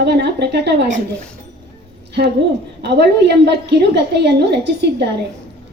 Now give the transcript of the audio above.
ಕವನ ಪ್ರಕಟವಾಗಿದೆ ಹಾಗೂ ಅವಳು ಎಂಬ ಕಿರುಗತೆಯನ್ನು ರಚಿಸಿದ್ದಾರೆ.